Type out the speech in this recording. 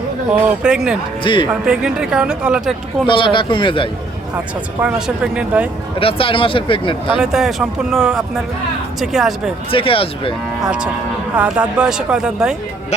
ও pregnant? জি। মানে প্রেগনেন্টের কারণে তলাটা একটু কমে যায়। তলাটা কমে যায়। আচ্ছা আচ্ছা, কয় মাসের প্রেগনেন্ট ভাই? এটা 4 মাসের প্রেগনেন্ট। তাহলে তো সম্পূর্ণ আপনার চেকে আসবে? চেকে আসবে। আচ্ছা, আর দাঁত বয়সে কয় দাঁত ভাই?